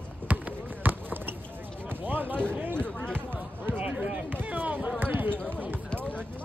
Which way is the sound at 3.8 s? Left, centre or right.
Right.